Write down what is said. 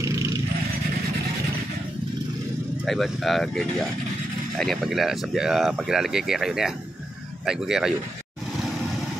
Ay, ba't keni ya. Ay, ne, pakilala ke kekayu ne. Ay, ku kekayu.